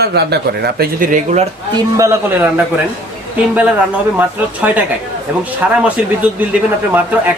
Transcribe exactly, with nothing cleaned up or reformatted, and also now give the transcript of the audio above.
রান্না করেন, আপনি যদি রেগুলার তিন বেলা করে রান্না করেন, তিন বেলা রান্না হবে মাত্র ছয় টাকায় এবং সারা মাসের বিদ্যুৎ বিল দেবেন আপনি মাত্র।